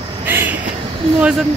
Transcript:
मौसम।